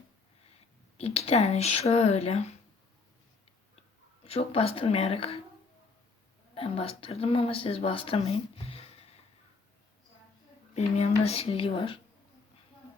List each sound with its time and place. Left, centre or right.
0.9 s speech: left
4.2 s speech: left
6.5 s speech: left
10.8 s speech: left